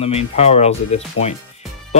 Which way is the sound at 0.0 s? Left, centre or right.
Centre.